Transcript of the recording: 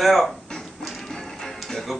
Out. Yeah, go.